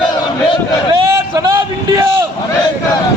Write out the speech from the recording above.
Son of India.